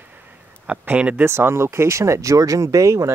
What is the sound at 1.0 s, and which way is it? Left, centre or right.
Speech, right.